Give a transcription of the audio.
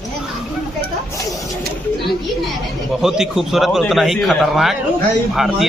बहुत ही खूबसूरत और उतना ही खतरनाक भारतीय।